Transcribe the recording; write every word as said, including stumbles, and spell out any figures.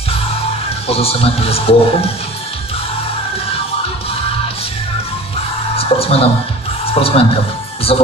Поза симетрії з боку. Спортсменам, спортсменкам.